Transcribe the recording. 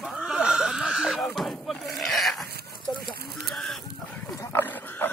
चल उठा।